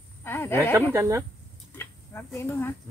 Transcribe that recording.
Nè, À, để chấm chanh đó. Làm cho em luôn hả?